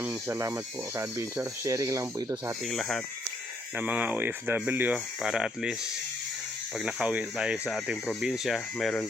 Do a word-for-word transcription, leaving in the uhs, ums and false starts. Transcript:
Salamat po, ka-adventure. Sharing lang po ito sa ating lahat ng mga O F W para at least pag nakauwi tayo sa ating probinsya, mayroon.